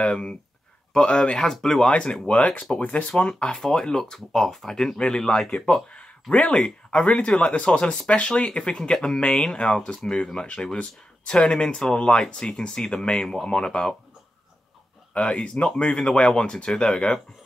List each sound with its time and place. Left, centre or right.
0.1 s speech: left
1.5 s speech: centre
1.9 s speech: left
3.3 s speech: centre
5.5 s speech: left
6.5 s speech: left
7.2 s speech: left
15.1 s speech: left